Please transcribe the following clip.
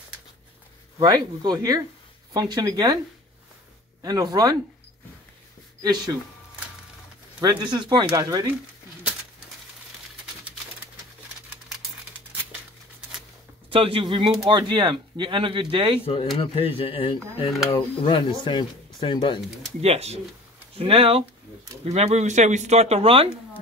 Right, we go here, function again, end of run, issue. Ready? This is important, guys. Ready? Tells you remove RDM. Your end of your day. So end of page and run the same button. Yes. So now, remember we said we start the run?